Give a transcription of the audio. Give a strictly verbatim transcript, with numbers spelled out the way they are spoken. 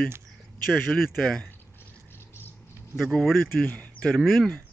Če želite dogovoriti termin.